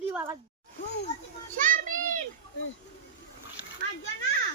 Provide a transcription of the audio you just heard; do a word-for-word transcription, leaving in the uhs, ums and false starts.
দিবা লাগবে। শারমিন। মারজানা।